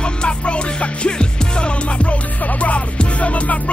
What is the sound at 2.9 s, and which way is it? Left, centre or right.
Music, left.